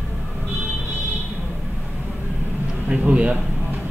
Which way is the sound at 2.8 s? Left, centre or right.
Right.